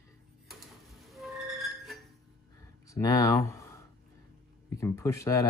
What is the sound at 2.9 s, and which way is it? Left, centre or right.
Speech, centre.